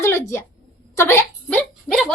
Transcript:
লজ্জা। চল বেরা বেরা বেরা।